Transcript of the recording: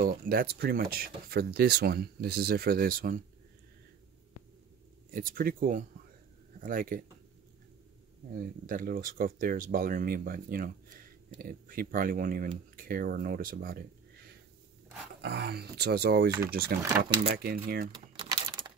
So that's pretty much for this one. This is it for this one. It's pretty cool. I like it. That little scuff there is bothering me, but you know, he probably won't even care or notice about it. So as always, we're just gonna pop them back in here.